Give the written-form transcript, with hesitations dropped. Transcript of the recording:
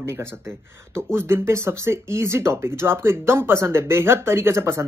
नहीं कर सकते। तो उस दिन पे सबसे इजी टॉपिक जो आपको एकदम पसंद है, बेहद तरीके से पसंद।